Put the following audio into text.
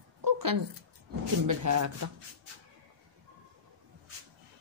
وكنكملها هكذا.